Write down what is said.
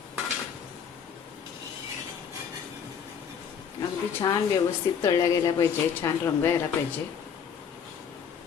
अगदी छान व्यवस्थित तळल्या गेल्या पाहिजे, छान रंग यायला पाहिजे.